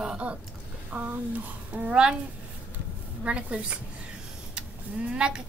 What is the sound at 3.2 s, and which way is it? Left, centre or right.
Speech, centre.